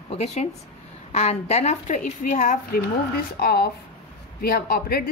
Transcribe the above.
Okay students, and then after if we have removed this off, we have operated.